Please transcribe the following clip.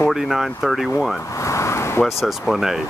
4931 West Esplanade.